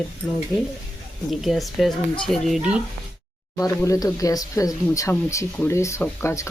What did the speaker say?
ব্লগে যে গ্যাস ফ্যাস মুছে রেডি। আবার বলে তো গ্যাস ফ্যাস মুছামুছি করে সব কাজ।